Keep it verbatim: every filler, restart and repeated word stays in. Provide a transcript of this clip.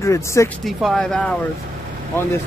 sixty-five hours on this.